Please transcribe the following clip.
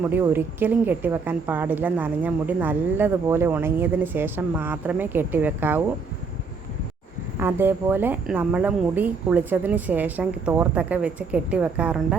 മുടി ഒരിക്കലും കെട്ടിവെക്കാൻ പാടില്ല. നനഞ്ഞ മുടി നല്ലതുപോലെ ഉണങ്ങിയതിന് ശേഷം മാത്രമേ കെട്ടിവെക്കാവൂ. അതേപോലെ നമ്മൾ മുടി കുളിച്ചതിന് ശേഷം തോർത്തൊക്കെ വെച്ച് കെട്ടിവെക്കാറുണ്ട്.